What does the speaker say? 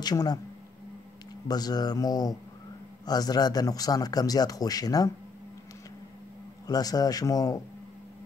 چی مونه؟ باز مو آزره د نقصان کم زیاد خوشی نه. خلاصه شمو.